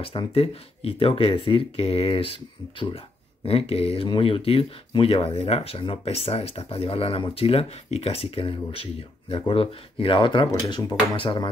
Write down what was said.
Bastante y tengo que decir que es chula, ¿eh? Que es muy útil, muy llevadera, o sea, no pesa, está para llevarla en la mochila y casi que en el bolsillo, ¿de acuerdo? Y la otra, pues es un poco más.